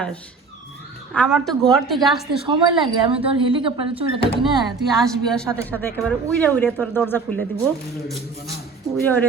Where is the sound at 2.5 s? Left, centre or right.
Right.